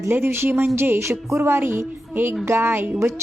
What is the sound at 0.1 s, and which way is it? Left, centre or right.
A woman's voice, right.